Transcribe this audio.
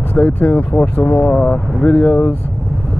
Stay tuned for some more videos.